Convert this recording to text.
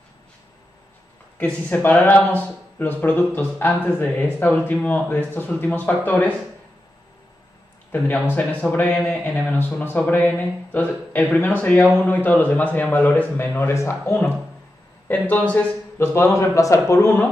Que si separáramos los productos antes de estos últimos factores, tendríamos n sobre n, n menos 1 sobre n. Entonces, el primero sería 1 y todos los demás serían valores menores a 1. Entonces, los podemos reemplazar por 1.